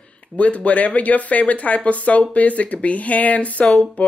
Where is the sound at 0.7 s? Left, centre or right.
Left.